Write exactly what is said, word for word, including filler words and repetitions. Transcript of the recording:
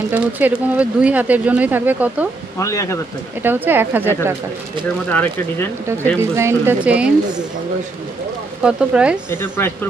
এটা হচ্ছে এরকম ভাবে দুই হাতের জন্যই থাকবে। কত? অনলি এক হাজার টাকা। এটা হচ্ছে এক হাজার টাকা। এটার মধ্যে আরেকটা ডিজাইন, এটা হচ্ছে ডিজাইনটা চেঞ্জ। কত প্রাইস? এটার প্রাইস পড়বে।